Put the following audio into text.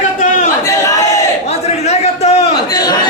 వాసిరెడ్డి నాయకత్వం.